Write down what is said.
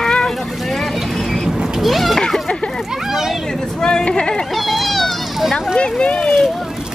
Yeah. It's raining, it's raining. Don't get me.